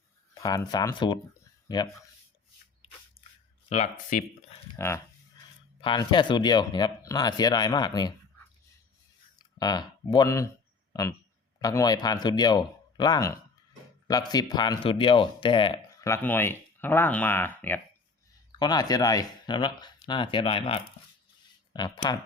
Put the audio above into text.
ผ่านสามสูตรนะครับ หลักสิบ ผ่านแค่สูตรเดียวนะครับน่าเสียดายมากนี่ บน หลักหน่วยผ่านสูตรเดียว ล่าง หลักสิบผ่านสูตรเดียว แต่หลักหน่วยข้างล่างมาเนี่ยครับ ก็น่าเสียดายนะครับน่าเสียดายมาก พลาด